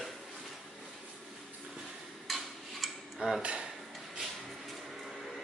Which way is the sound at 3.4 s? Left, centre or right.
Right.